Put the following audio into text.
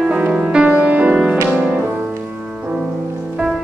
(no speech)